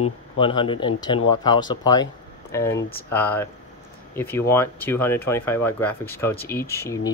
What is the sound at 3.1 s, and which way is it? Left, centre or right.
Speech, centre.